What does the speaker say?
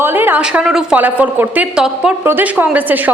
দলের আশানুরূপ ফলাফল করতে তৎপর প্রদেশ কংগ্রেসের।